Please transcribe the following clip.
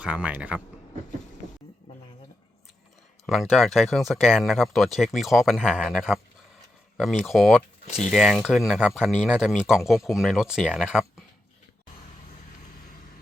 ค้าใหม่นะครับ มานานแล้วนะ หลังจากใช้เครื่องสแกนนะครับ ตรวจเช็ควิเคราะห์ปัญหานะครับ ก็มีโค้ดสีแดงขึ้นนะครับ คันนี้น่าจะมีกล่องควบคุมในรถเสียนะครับ